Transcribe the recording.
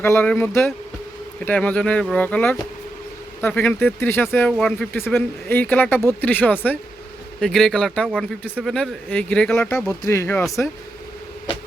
কালারের মধ্যে, এটা অ্যামাজনের র কালার। তারপর এখানে 33 আছে, 157, এই কালারটা 32ও আছে। এই গ্রে কালারটা 157-এর, এই গ্রে কালারটা 32ও আছে।